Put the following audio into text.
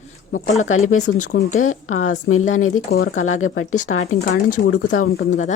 ముక్కల్లో కలిపేసి ఉంచుకుంటే ఆ స్మెల్ అనేది కూరకు అలాగే పట్టి స్టార్టింగ్ కాడ నుంచి ఉడుకుతూ ఉంటుంది కదా.